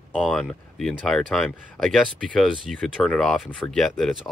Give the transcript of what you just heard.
on the entire time. I guess because you could turn it off and forget that it's